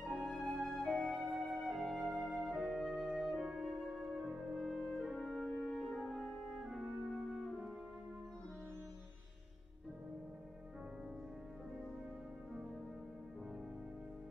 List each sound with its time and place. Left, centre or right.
0.2 s flute: centre
1.0 s music: centre
2.5 s music: centre
3.3 s music: centre
4.6 s music: centre
6.6 s music: centre